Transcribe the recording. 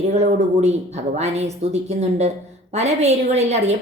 പേരുകളോടുകൂടി ഭഗവാനെ സ്തുതിക്കുന്നുണ്ട്. പല പേരുകളിൽ.